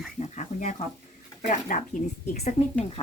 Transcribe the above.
นะคะ คุณย่าขอประดับหินอีกสักนิดนึงค่ะ